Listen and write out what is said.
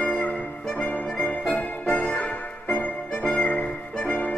(no speech)